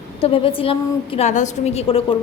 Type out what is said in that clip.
তো ভেবেছিলাম কি রাধাষ্টমী কী করে করবো।